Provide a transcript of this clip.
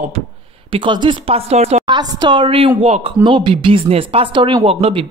Because this pastoring work no be business. Pastoring work no be.